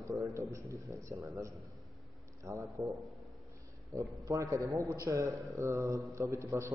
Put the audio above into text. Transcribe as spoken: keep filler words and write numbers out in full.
Provjeriti običnu diferencijalnu jednadžbu. Ali ako ponekad je moguće dobiti baš.